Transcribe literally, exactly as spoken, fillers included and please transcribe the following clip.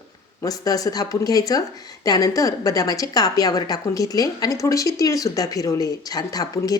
मस्त असं थापून घ्यायचं. त्यानंतर बदामाचे काप यावर टाकून घेतले आणि थोडीशी तीळसुद्धा फिरवले. छान थापून घेतले.